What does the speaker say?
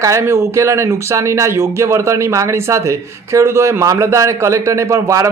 કાયમી ઉકેલ અને નુકસાનીના યોગ્ય વળતરની માંગણી સાથે ખેડૂતોએ મામલતદાર અને કલેક્ટરને પણ વારંવાર.